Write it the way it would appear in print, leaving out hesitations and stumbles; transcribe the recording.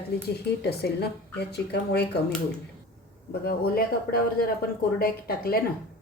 जी heat असेल ना, या चिकामुळे कमी होईल. बघा, ओल्या कपड्यावर जर आपण कोरड्या टाकल्या ना.